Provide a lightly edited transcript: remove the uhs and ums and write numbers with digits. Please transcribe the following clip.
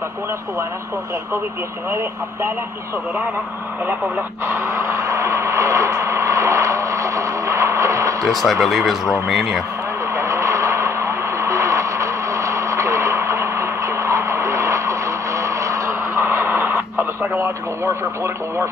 Vacunas cubanas contra el COVID-19, Abdala y Soberana, en la población. This, I believe, is Romania. Of the psychological warfare, political warfare.